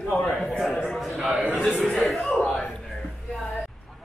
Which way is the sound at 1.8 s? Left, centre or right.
Centre.